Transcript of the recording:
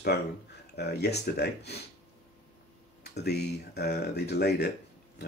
Postpone yesterday. They delayed it.